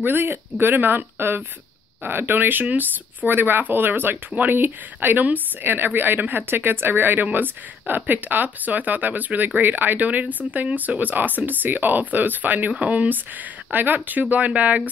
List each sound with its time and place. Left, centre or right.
0.0 s speech: right